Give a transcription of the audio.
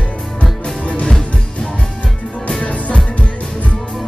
À notre désespoir. N'y a-t-il donc personne qui ait besoin?